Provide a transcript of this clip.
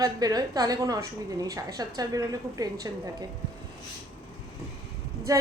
বেরোয় তাহলে কোনো অসুবিধে নেই, 7:30 বেরোলে খুব টেনশন থাকে। যাই।